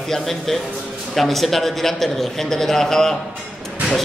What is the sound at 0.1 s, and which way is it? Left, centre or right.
A man's voice, centre.